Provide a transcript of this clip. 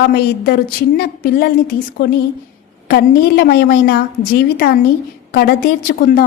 ఆమె ఇద్దరు చిన్న పిల్లల్ని తీసుకొని కన్నీళ్లమయమైన జీవితాన్ని కడతీర్చుకుందాం.